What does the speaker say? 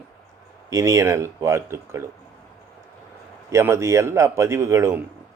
இனிய நல் வாழ்த்துக்களும். எமது எல்லா பதிவுகளும்.